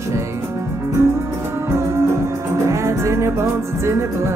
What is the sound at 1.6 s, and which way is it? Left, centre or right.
Music, right.